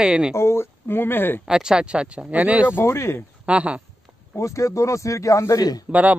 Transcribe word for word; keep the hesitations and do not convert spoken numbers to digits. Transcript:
है यानी? और मुंह में है। अच्छा अच्छा अच्छा यानी जो ये भौरी है, हाँ हाँ उसके दोनों सिर के अंदर ही है। बराबर।